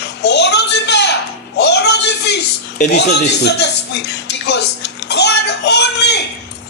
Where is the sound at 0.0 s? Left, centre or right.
Left.